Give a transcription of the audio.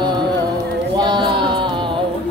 Wow.